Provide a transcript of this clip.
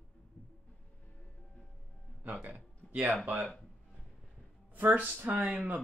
Okay. Yeah, but first time